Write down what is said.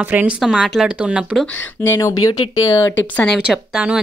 ఫ్రెండ్స్తో మాట్లాడుతున్నప్పుడు నేను బ్యూటీ టిప్స్ అనేవి చెప్తాను.